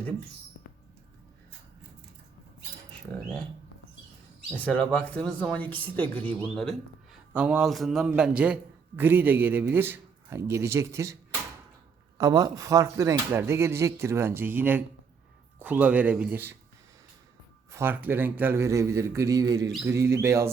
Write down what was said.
Şöyle. Mesela baktığınız zaman ikisi de gri bunların. Ama altından bence gri de gelebilir. Hani gelecektir. Ama farklı renklerde gelecektir bence. Yine kula verebilir. Farklı renkler verebilir. Gri verir. Grili beyaz.